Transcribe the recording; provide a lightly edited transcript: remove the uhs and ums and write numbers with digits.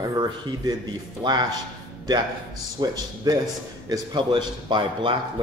Remember, he did the Flash Death Switch. This is published by Black.